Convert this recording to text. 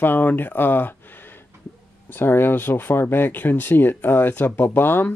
Found, sorry, I was so far back, couldn't see it. It's a Bob-omb.